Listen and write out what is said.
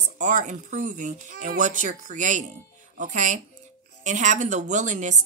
Are improving in what you're creating, okay? And having the willingness.